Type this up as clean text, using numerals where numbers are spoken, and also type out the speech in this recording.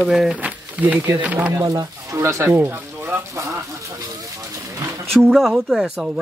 है ये देखिए नाम वाला चूड़ा सर, वो चूड़ा हो तो ऐसा हो।